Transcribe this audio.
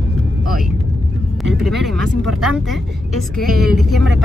Hoy. El primero y más importante es que el diciembre